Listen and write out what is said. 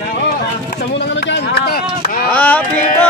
Sa munang ano dyan, kanta. Happy.